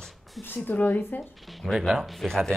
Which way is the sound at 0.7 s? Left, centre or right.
Left.